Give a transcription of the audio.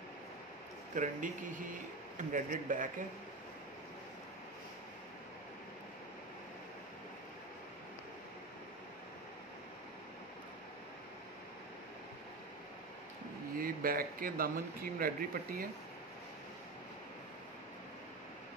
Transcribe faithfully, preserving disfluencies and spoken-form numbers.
करंडी की ही embroidered back है। ये बैक के दामन की एम्ब्रॉयडरी पट्टी है।